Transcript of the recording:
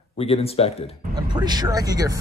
We get inspected. I'm pretty sure I could get